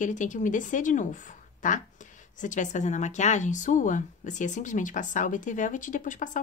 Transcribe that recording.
Ele tem que umedecer de novo, tá? Se você estivesse fazendo a maquiagem sua, você ia simplesmente passar o BT Velvet e depois passar o